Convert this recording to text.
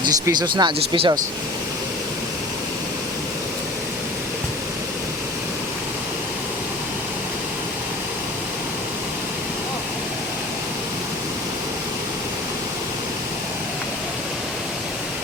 10 pesos na, 10 pesos.